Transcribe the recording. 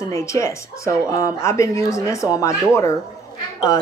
In their chest. So I've been using this on my daughter.